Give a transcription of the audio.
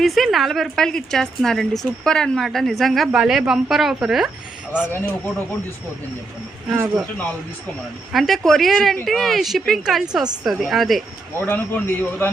తీసి 40 రూపాయలకి ఇచ్చేస్తున్నారండి. సూపర్ అన్నమాట, నిజంగా భలే బంపర్ ఆఫర్. అలాగని ఒకటి ఒకటి తీసుకోవద్దని చెప్పండి. తీసుకుంటే నాలుగు తీసుకోమనండి. అంటే కొరియర్ అంటే షిప్పింగ్ కలిసి వస్తుంది అదే. ఒకటి అనుకోండి, ఒకదాని.